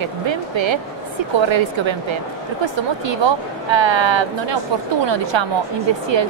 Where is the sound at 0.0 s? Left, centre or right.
Right.